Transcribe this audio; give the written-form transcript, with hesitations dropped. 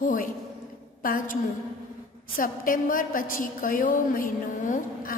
હોય. પાંચમું, સપ્ટેમ્બર પછી કયો મહિનો?